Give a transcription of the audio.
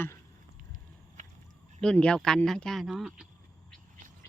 รุ่นเดียวกันนะจ้าเนาะ